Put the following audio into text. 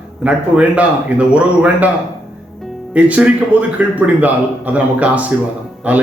இந்த நட்பு வேண்டாம், இந்த உறவு வேண்டாம். எச்சரிக்கும் போது கீழ்ப்படிந்தால் அது நமக்கு ஆசீர்வாதம்.